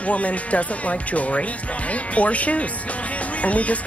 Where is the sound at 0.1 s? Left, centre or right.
Left.